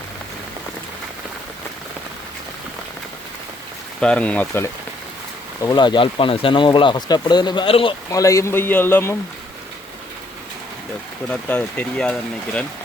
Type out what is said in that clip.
பாருங்க மக்களே, எவ்வளோ யாழ்ப்பாணம் சனமும் எவ்வளோ கஷ்டப்படுதுன்னு பாருங்க. மழையும் பெய்ய எல்லாமும் இந்த கிணத்தை தெரியாதுன்னு நினைக்கிறேன்.